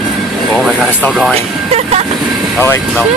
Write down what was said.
Oh my god, it's still going. Oh wait, no.